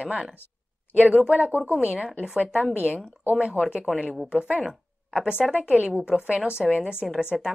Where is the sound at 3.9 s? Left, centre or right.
Centre.